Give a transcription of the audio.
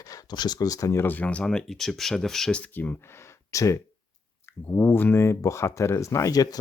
To wszystko zostanie rozwiązane i czy przede wszystkim, czy główny bohater znajdzie